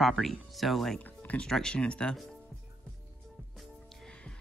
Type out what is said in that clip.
Property. So like construction and stuff.